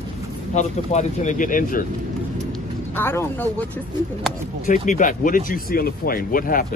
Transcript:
How did the flight attendant get injured? I don't know what you're speaking of. Take me back. What did you see on the plane? What happened?